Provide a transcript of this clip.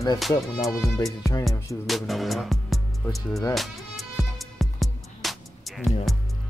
Messed up when I was in basic training when she was living over there. Where she was at. Yeah.